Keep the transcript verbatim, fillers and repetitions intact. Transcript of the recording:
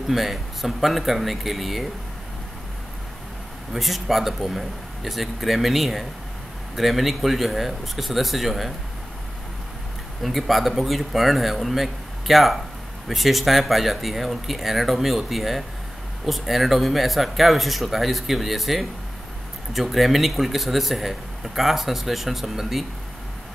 में संपन्न करने के लिए विशिष्ट पादपों में, जैसे कि ग्रेमिनी है, ग्रेमिनी कुल जो है उसके सदस्य जो हैं उनके पादपों की जो पर्ण है उनमें क्या विशेषताएं पाई जाती हैं, उनकी एनाटॉमी होती है, उस एनाटॉमी में ऐसा क्या विशिष्ट होता है जिसकी वजह से जो ग्रेमिनी कुल के सदस्य है प्रकाश संश्लेषण संबंधी।